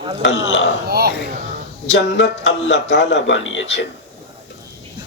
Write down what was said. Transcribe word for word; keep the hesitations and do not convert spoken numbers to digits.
আল্লাহ। জান্নাত আল্লাহ তাআলা বানিয়েছেন।